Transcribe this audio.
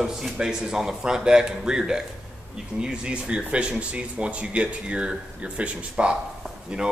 Seat bases on the front deck and rear deck. You can use these for your fishing seats once you get to your fishing spot. You know,